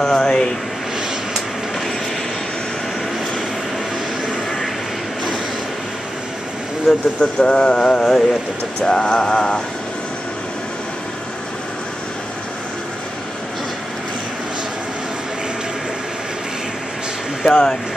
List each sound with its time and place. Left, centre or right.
0.0 s speech: centre
6.9 s speech: centre
7.3 s mantra: left
17.5 s mantra: centre